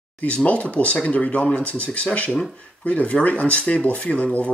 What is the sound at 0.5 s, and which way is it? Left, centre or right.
Speech, left.